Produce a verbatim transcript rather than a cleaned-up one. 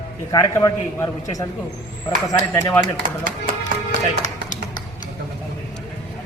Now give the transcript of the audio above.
ఈ కార్యక్రమానికి వారు వచ్చేసేందుకు మరొకసారి ధన్యవాదాలు తెలుపుకుంటున్నాం. Thank you.